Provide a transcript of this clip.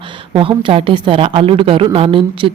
మొహం చాటేస్తారా? అల్లుడు గారు నా నుంచి.